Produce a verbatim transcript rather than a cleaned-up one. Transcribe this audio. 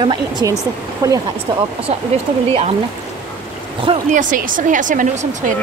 Gør mig en tjeneste. Prøv lige at rejse dig op, og så løfter du lige armene. Prøv lige at se. Sådan her ser man ud som.